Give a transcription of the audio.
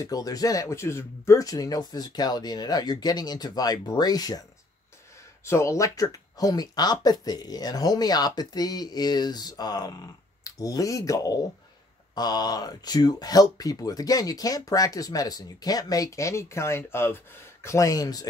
There's in it, which is virtually no physicality in it. You're getting into vibrations. So electric homeopathy, and homeopathy is legal to help people with. Again, you can't practice medicine. You can't make any kind of claims.